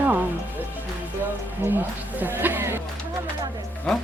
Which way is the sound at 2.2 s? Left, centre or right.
Right.